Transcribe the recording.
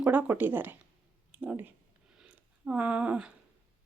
ಕೂಡ ಕೊಟ್ಟಿದ್ದಾರೆ ನೋಡಿ.